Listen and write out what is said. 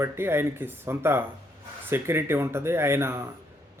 కాబట్టి ఆయనకి సొంత సెక్యూరిటీ ఉంటుంది. ఆయన